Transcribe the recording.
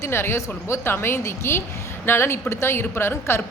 நிறைய சொல்லும்போது தமயந்திக்கு நளன் இப்படித்தான் இருப்பாருன்னு.